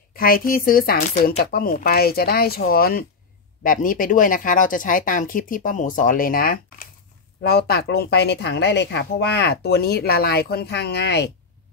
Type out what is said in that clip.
ใครที่ซื้อสารเสริมจากป้าหมูไปจะได้ช้อน แบบนี้ไปด้วยนะคะ เราจะใช้ตามคลิปที่ป้าหมูสอนเลยนะ เราตักลงไปในถังได้เลยค่ะ เพราะว่าตัวนี้ละลายค่อนข้างง่าย